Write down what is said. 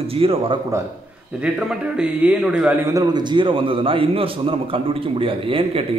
Zero வரக்கூடாது. இந்த determinant ஏனுடைய value வந்து நமக்கு ஜீரோ வந்ததுன்னா இன்வர்ஸ் வந்து நம்ம கண்டுபிடிக்க முடியாது. ஏன்னு கேட்டிங்கன்னா